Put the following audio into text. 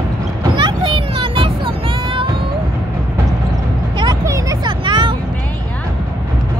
Can I clean my mess up now? Can I clean this up now? You may, yeah.